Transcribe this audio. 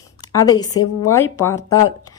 அதை செவ்வாய் பார்த்தால்.